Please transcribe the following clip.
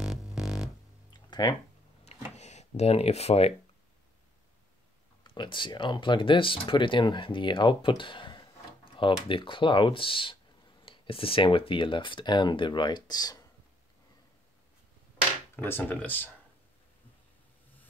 Okay. Then if I, let's see, unplug this, put it in the output of the clouds, it's the same with the left and the right. Listen to this.